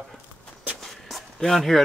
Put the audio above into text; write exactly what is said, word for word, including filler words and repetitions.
Down here, I